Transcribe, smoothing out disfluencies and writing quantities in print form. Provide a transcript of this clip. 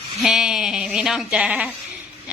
แฮ่พี่น้องจ๋า